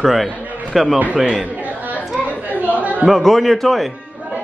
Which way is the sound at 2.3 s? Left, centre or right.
Right.